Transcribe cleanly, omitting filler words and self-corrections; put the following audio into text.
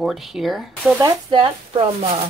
Board here. So that's that from